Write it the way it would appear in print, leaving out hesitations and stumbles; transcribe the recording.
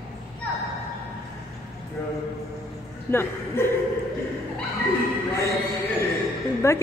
No. Bucket.